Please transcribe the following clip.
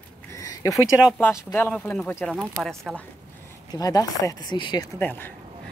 Eu fui tirar o plástico dela, mas eu falei, não vou tirar não, parece que vai dar certo esse enxerto dela.